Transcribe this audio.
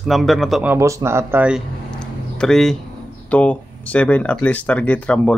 Number na to mga boss na atay 3, 2, 7 at least target rumble.